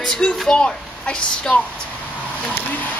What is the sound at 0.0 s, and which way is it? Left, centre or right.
Speech, centre.